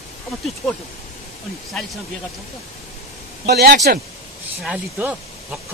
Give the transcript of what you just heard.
अब त्यो छोडिदेऊ, अनि सालीसँग बिहे गर्छौ त? एक्सन। साली त।